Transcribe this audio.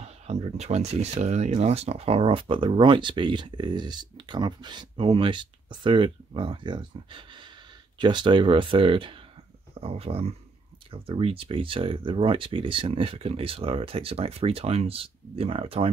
120, so you know that's not far off, but the write speed is kind of almost a third, well, yeah, just over a third of the read speed. So the write speed is significantly slower. It takes about 3 times the amount of time.